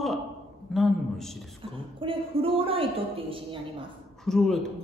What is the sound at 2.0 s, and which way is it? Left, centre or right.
A woman's voice, centre.